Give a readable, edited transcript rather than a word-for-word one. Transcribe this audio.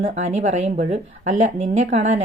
അനി പറയുമ്പോൾ, അല്ല നിന്നെ കാണാൻ.